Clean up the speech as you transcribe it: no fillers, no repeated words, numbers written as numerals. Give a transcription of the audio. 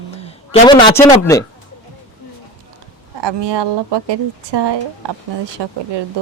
কেমন আছেন আপনি? আমি আল্লাহ পাকের ইচ্ছায় আপনাদের সকলের।